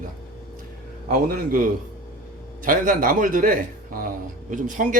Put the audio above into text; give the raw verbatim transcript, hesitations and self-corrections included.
아, 오늘은 그 자연산 남월들의 아, 요즘 성게.